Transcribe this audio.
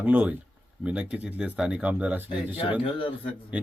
होईल. मी नक्कीच इथले स्थानिक आमदार असले यांच्याशी पण.